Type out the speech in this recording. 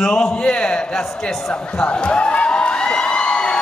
哦。 Yeah, let's get some party.